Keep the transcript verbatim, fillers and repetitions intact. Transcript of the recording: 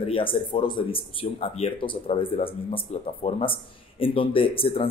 Vendría a ser foros de discusión abiertos a través de las mismas plataformas en donde se